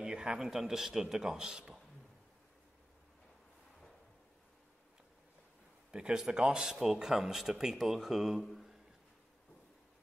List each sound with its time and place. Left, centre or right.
0.0 s a sound: centre
0.5 s speech: centre
5.9 s speech: centre